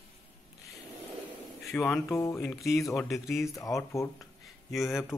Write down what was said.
If you want to increase or decrease the output, you have to